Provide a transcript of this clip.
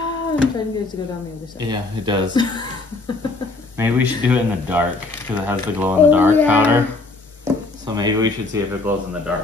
I'm trying to get it to go down the other side. Yeah, it does. Maybe we should do it in the dark because it has the glow in the dark powder. So maybe we should see if it glows in the dark.